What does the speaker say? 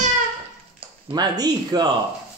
Ma dico!